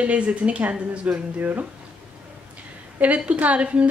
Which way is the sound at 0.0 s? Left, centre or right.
Right.